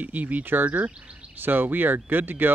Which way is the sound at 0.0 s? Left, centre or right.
Right.